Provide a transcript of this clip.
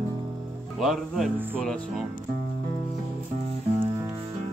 Guarda el corazón.